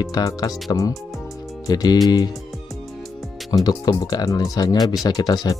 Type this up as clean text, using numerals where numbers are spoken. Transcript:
Kita custom, jadi untuk pembukaan lensanya bisa kita set.